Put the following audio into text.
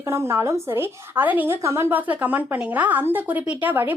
தெரிஞ்சுக்கணும்னாலும் சரி, அதை நீங்கள் கமெண்ட் பாக்ஸில் கமெண்ட் பண்ணீங்கன்னா அந்த குறிப்பிட்ட வழி.